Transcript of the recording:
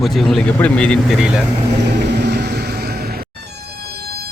போச்சு. இவங்களுக்கு எப்படி மீதின்னு தெரியல.